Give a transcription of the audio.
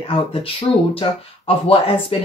Out the truth of what has been.